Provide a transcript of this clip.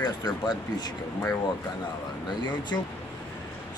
Приветствую подписчиков моего канала на YouTube.